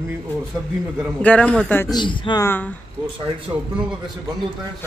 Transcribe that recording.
और सर्दी में गर्म होता है। गर्म होता है, हाँ। वो साइड से ओपन होगा, वैसे बंद होता है।